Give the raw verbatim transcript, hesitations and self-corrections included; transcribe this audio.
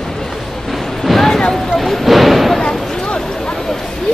No, el autobús de colación. ¿A que sí?